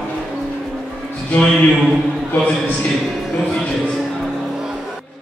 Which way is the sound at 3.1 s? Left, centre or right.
Centre.